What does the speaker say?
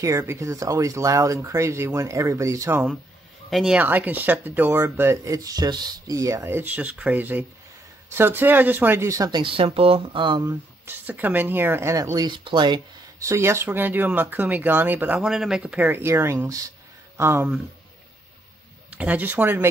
Here because it's always loud and crazy when everybody's home. And yeah, I can shut the door, but it's just, yeah, it's just crazy. So today I just want to do something simple, just to come in here and at least play. So yes, we're going to do a Mokume Gane, but I wanted to make a pair of earrings. And I just wanted to make